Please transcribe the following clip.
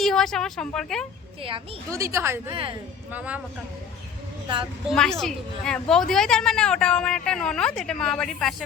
কি হোস আমার সম্পর্কে? কে আমি? দুদিতে হয়, হ্যাঁ। মামা মাসি, হ্যাঁ বৌদি হয়, তার মানে ওটাও আমার একটা ননদ, এটা মা বাড়ির পাশে।